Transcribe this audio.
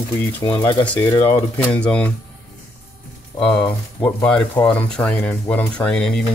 For each one. Like I said, it all depends on what body part I'm training, what I'm training, even.